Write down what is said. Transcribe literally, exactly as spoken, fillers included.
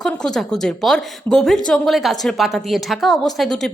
খোঁজাখুঁজির পর গভীর জঙ্গলে গাছের পাতা দিয়ে ঢাকা অবস্থায় দুটি।